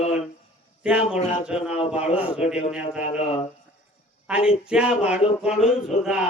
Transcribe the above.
त्या मुलाचं नाव बाळू असं ठेवण्यात आलं. आणि त्या बाळूकडून सुद्धा.